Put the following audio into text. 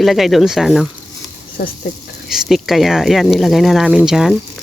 Ilagay doon sa ano, Sa stick. Stick, kaya yan, nilagay na namin dyan.